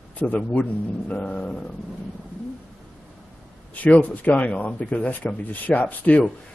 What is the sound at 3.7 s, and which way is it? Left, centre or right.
A man's voice, centre.